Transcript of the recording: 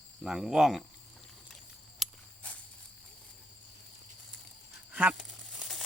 หนังว่อง ฮัด